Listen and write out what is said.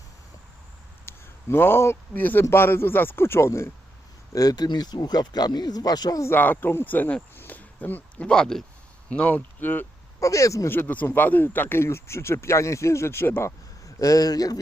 No, jestem bardzo zaskoczony tymi słuchawkami, zwłaszcza za tą cenę. Wady. No, powiedzmy, że to są wady, takie już przyczepianie się, że trzeba. Jak